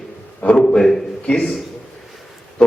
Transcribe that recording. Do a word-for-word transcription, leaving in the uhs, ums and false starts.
Групи КІС.